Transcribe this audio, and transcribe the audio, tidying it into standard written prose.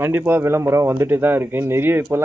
கண்டிப்பாக விளம்பரம் வந்துட்டு தான் இருக்குது. நிறைய இப்போல்லாம்.